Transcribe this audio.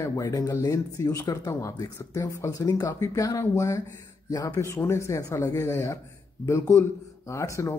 Wide angle lens use करता हूँ। आप देख सकते हैं फॉल सीलिंग काफ़ी प्यारा हुआ है। यहाँ पे सोने से ऐसा लगेगा यार बिल्कुल 8 से 9।